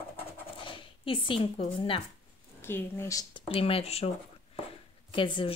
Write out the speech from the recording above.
E 5, não. Aqui neste primeiro jogo, quer dizer,